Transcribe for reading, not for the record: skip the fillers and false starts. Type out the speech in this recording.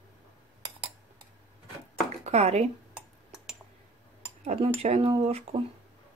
Карри 1 чайную ложку.